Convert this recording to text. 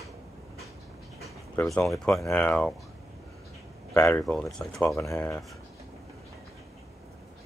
But it was only putting out battery voltage like 12 and a half.